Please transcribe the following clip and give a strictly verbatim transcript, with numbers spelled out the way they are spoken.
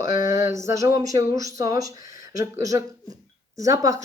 Zdarzyło mi się już coś, że, że zapach.